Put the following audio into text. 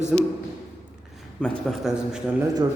Bizim mətbəxdir, əziz müştərilər.